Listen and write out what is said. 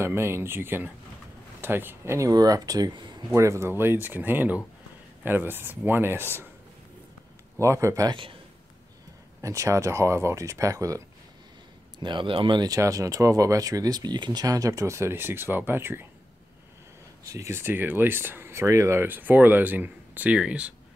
That means you can take anywhere up to whatever the leads can handle out of a 1S LiPo pack and charge a higher voltage pack with it. Now, I'm only charging a 12 volt battery with this, but you can charge up to a 36 volt battery. So you can stick at least three of those, four of those in series.